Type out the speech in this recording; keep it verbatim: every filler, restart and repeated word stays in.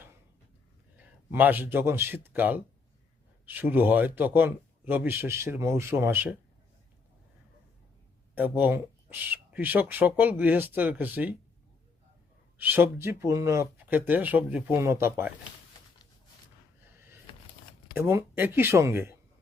মাস যখন শীতকাল শুরু হয়, তখন রবি শস্যের মৌসুম আসে এবং কৃষক সকল গৃহস্থের কাছেই সবজি পূর্ণ খেতে সবজি পূর্ণতা পায় এবং একই সঙ্গে।